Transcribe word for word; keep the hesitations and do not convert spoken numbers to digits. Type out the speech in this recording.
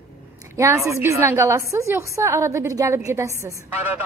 Yəni siz bizlə qalasınız, yoxsa arada bir gəlib gedəsiniz? Arada.